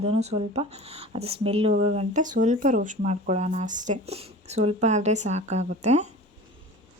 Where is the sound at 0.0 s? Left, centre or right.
Right.